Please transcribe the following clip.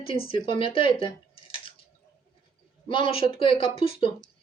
Дитинстві, пам'ятаєте? Мама шаткує капусту.